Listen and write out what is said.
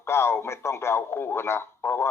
9ไม่ต้องไปเอาคู่กันนะ เพราะว่า